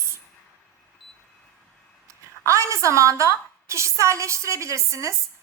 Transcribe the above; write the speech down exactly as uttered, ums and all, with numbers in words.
Aynı zamanda kişiselleştirebilirsiniz.